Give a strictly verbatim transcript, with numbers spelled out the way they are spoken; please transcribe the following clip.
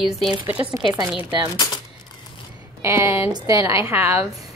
Use these, but just in case I need them. And then I have